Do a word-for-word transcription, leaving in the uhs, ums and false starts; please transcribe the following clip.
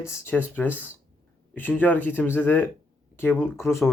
Chest press. Üçüncü hareketimizde de cable crossover.